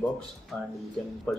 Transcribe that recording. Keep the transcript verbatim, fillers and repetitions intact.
Box and you can purchase.